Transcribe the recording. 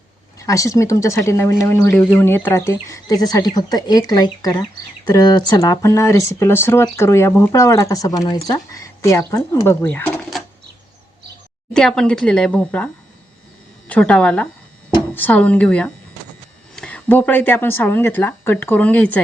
अशीच मी तुमच्यासाठी नवीन नवीन व्हिडिओ घेऊन येत राहते, त्याच्यासाठी फक्त एक लाईक करा. तर चला आपण ना रेसिपीला सुरुवात करूया. भोपळा वडा कसा बनवायचा ते आपण बघूया. इथे आपण घेतलेला आहे भोपळा छोटावाला, साळून घेऊया. भोपळा इथे आपण साळून घेतला, कट करून घ्यायचा.